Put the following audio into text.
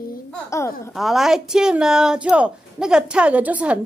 Up。好，来， Tim 呢，就那个 tug 就是很。